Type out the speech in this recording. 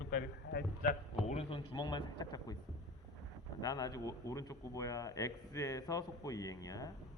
다리 살짝, 오른손 주먹만 살짝 잡고 있어. 난 아직 오른쪽 구보야. X에서 속보 이행이야.